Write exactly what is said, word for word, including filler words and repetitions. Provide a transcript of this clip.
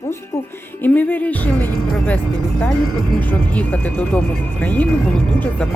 Відпустку, і ми вирішили її провести в Італію, тому що їхати додому в Україну було дуже замало.